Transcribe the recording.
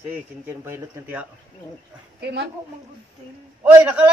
Si kinkin pahilot kan tiya. Kay man. Oy, nakala.